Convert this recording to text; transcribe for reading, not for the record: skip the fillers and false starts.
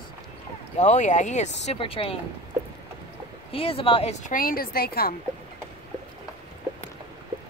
Oh yeah, he is super trained. He is about as trained as they come.